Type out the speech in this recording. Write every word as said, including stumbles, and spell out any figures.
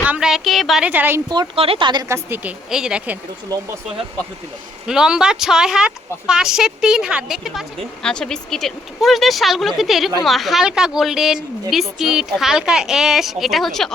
আমরা একেবারে যারা ইম্পোর্ট করে তাদের কাছ থেকে। এই যে দেখেন, এটা হচ্ছে লম্বা ছয় হাত, পাশে তিন হাত। লম্বা ছয় হাত, পাশে তিন হাত, দেখতে পাচ্ছেন? আচ্ছা, বিস্কিটের পুরুষদের শালগুলো কিন্তু এরকম হালকা গোল্ডেন, বিস্কিট, হালকা অ্যাশ, এটা হচ্ছে।